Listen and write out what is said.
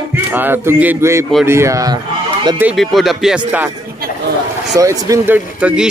To give way for the day before the fiesta. So it's been their tradition.